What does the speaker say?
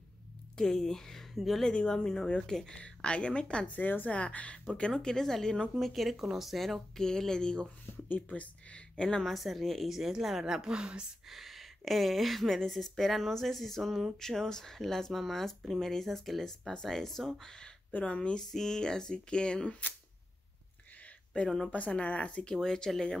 Que yo le digo a mi novio que, ay, ya me cansé, o sea, ¿por qué no quiere salir? ¿No me quiere conocer o qué? Le digo. Y pues él nada más se ríe y es la verdad, pues me desespera. No sé si son muchos las mamás primerizas que les pasa eso, pero a mí sí, así que, pero no pasa nada, así que voy a echarle.